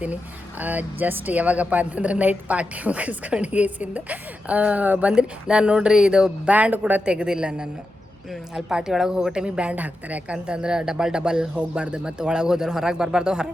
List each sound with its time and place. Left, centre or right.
0.6 s a woman's voice: centre